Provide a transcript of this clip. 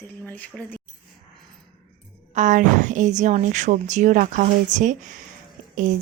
তেল মালিশ করে দিই। আর এই যে অনেক সবজিও রাখা হয়েছে। এই।